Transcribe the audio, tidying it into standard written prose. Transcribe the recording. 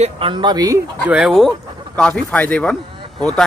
अंडा भी जो है वो काफ़ी फायदेमंद होता है।